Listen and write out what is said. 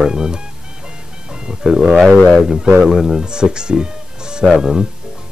Portland. Okay, well, I arrived in Portland in '67.